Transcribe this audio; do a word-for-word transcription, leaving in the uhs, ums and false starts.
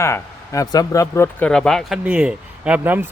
นะครับสำหรับรถกระบะคันนี้นะครับนำ